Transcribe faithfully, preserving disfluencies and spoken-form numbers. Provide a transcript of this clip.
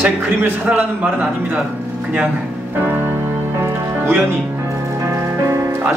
제 그림을 사달라는 말은 아닙니다. 그냥 우연히.